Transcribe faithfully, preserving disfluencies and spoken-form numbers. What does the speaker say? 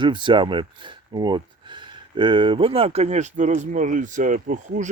Живцями. От. Е, Вона, звісно, розмножується похуже.